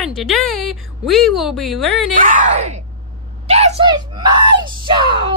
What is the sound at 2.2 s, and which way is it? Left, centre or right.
Speech, right.